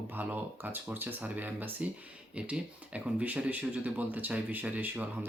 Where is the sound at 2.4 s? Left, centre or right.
Centre.